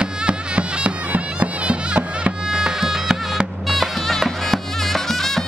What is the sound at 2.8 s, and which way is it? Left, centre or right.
Music, centre.